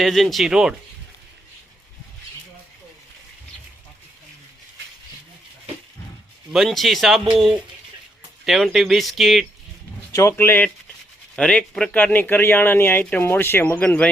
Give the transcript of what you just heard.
Agency road. બંછી સાબુ, twenty biscuit, chocolate, હરેક પ્રકારની કરિયાણાની આઈટમ મળશે મગનભાઈ.